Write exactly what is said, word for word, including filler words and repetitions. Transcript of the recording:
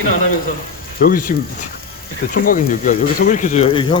안 하면서. 여기 지금 제 총각이 여기가 여기 소개시켜줘요. 여기 형.